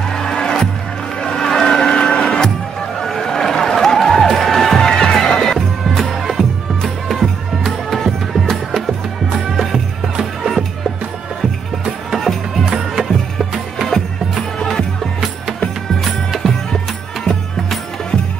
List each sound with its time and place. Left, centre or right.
0.1 s music: centre
12.2 s music: centre
12.7 s music: centre
14.6 s music: centre
16.0 s music: centre